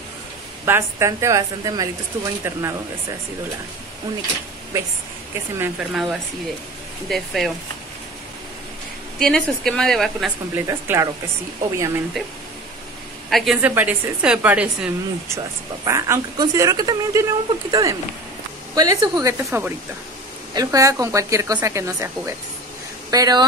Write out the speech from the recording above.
Bastante, bastante malito, estuvo internado. Esa ha sido la única vez que se me ha enfermado así de feo. ¿Tiene su esquema de vacunas completas? Claro que sí, obviamente. ¿A quién se parece? Se parece mucho a su papá, aunque considero que también tiene un poquito de mí. ¿Cuál es su juguete favorito? Él juega con cualquier cosa que no sea juguete. Pero